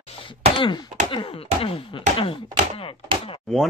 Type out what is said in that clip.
One.